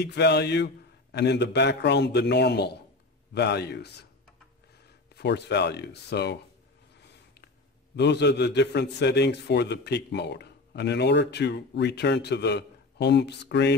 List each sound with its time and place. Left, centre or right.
0.0 s a man's voice: left
5.1 s a man's voice: left